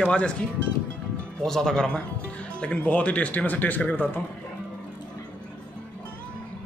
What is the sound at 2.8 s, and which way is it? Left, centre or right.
Speech, left.